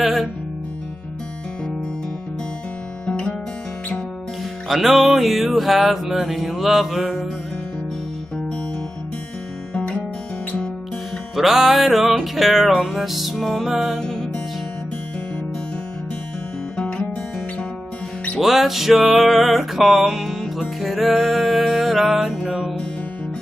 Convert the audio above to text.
I know you have many lovers, but I don't care on this moment. What you're complicated, I know.